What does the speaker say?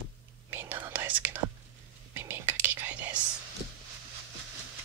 みんなの大好きな耳かき会です。